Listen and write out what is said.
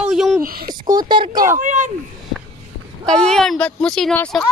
Yung scooter ko. Kayo yan, ba't mo sinasak?